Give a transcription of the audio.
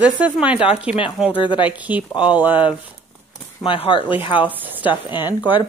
This is my document holder that I keep all of my Heartly House stuff in. Go ahead and